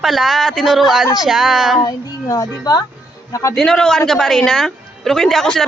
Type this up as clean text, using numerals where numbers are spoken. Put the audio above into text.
Pala, tinuruan siya. Ah, hindi nga, di ba? Tinuruan ka ba, Rina? Pero kung hindi ako sila.